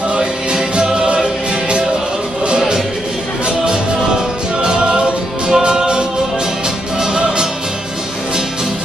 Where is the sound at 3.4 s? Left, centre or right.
Right.